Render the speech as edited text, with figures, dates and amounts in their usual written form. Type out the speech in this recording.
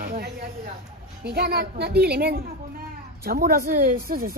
对，你看那地里面全部都是柿子树。